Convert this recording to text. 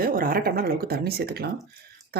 ஒரு அரை டம்ளர் அளவுக்கு தண்ணி சேர்த்துக்கலாம்.